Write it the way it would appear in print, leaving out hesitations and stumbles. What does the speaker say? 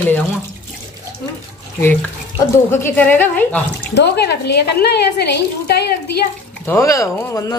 ले जाऊंगा एक। और धोखा क्या करेगा भाई? धो के रख लिया करना, ऐसे नहीं झूठा ही रख दिया। धो के वरना।